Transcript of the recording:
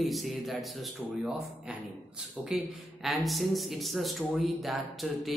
Say that's the story of animals. Okay, and since it's the story that